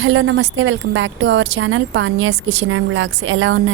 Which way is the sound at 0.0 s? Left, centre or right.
Right.